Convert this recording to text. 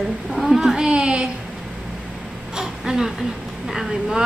Oo nga eh. Ano? Naaway mo?